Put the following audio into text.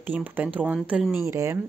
Timp pentru o întâlnire.